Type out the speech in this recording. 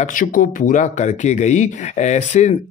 लक्ष्य को पूरा करके गई। ऐसे।